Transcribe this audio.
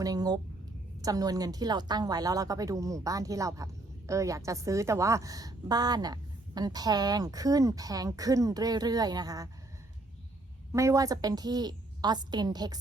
ในงบ จำนวนเงินที่เราตั้งไว้แล้วเราก็ไปดูหมู่บ้านที่เราแบบเอออยากจะซื้อแต่ว่าบ้านอ่ะมันแพงขึ้นแพงขึ้นเรื่อยๆนะคะ ไม่ว่าจะเป็นที่ออสตินเท็ก